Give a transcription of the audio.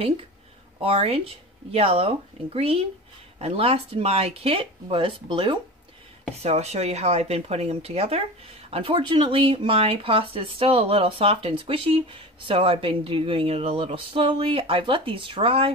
Pink, orange, yellow, and green. And last in my kit was blue. So I'll show you how I've been putting them together. Unfortunately, my pasta is still a little soft and squishy, so I've been doing it a little slowly. I've let these dry.